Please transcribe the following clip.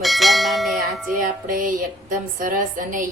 મજામાં ને? આજે આપણે એકદમ સરસ અને